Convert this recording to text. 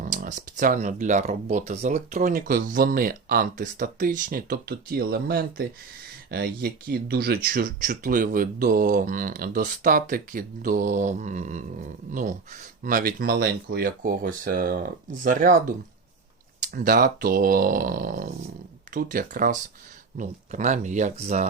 Спеціально для роботи з електронікою. Вони антистатичні, тобто ті елементи, які дуже чутливі до статики, до, ну, навіть маленького якогось заряду, да, то тут якраз, ну, принаймні, як за.